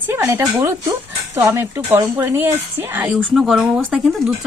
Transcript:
মানে এটা গরুর দুধ, তো আমি একটু গরম করে নিয়ে এসেছি। আর এই উষ্ণ গরম অবস্থায় কিন্তু দুধটা।